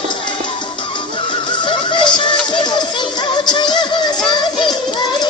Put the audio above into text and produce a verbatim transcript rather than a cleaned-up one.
सुख शान्ति।